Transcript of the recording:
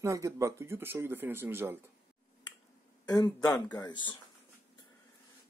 And I'll get back to you to show you the finishing result. And done, guys.